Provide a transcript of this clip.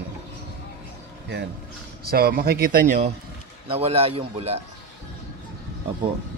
Yan. So, makikita nyo, nawala yung bula. Opo.